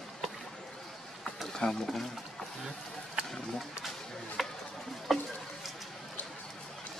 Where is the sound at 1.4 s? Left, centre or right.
Centre.